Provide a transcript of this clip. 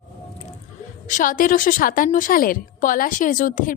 1757 সালের পলাশীর যুদ্ধের।